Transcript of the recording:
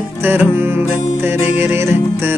Raktarum, raktarigiri.